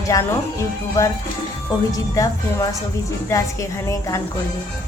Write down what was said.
জানো ইউটিউবার অভিজিৎ দা, ফেমাস অভিজিৎ দা আজকে এখানে গান করবে।